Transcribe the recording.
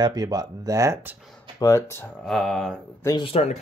Happy about that. But things are starting to